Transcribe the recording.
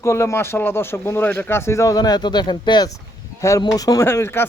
করলে মাশাআল্লাহ। দর্শক বন্ধুরা, এটা কাছে যাওয়া জানা এত দেখেন তেজ, হ্যাঁ মৌসুমে আমি কাছে।